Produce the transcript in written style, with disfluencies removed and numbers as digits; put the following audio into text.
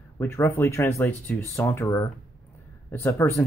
which roughly translates to saunterer. It's a person